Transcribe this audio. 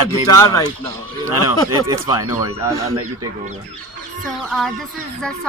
Guitar right now. You know? I know, it's fine, no worries. I'll let you take over. So this is the